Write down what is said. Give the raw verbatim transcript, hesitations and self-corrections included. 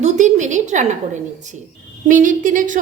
দু তিন মিনিট রান্না করে নিচ্ছি। মিনিট তিনেক।